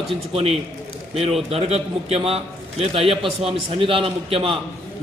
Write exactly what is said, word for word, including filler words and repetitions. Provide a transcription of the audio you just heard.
ఆలోచించుకొని మీరు దర్గాకు ముఖ్యమా లేదా అయ్యప్ప స్వామి సన్నిధానం ముఖ్యమా?